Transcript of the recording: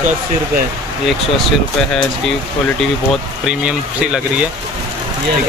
180 रुपये। 180 रुपये है। इसकी क्वालिटी भी बहुत प्रीमियम सी लग रही है। ठीक।